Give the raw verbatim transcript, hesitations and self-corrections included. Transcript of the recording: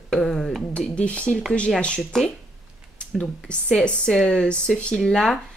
Euh, des, des fils que j'ai achetés. Donc c'est, ce, ce fil-là.